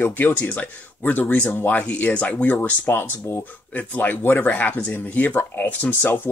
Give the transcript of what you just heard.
Guilty. It's like we're the reason why he is, like we are responsible if like whatever happens to him, if he ever offs himself.